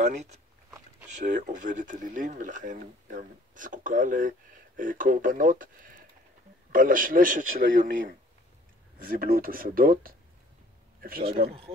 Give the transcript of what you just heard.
שעובדת אלילים ולכן גם זקוקה לקורבנות. בלשלשת של היונים זיבלו את השדות. אפשר גם.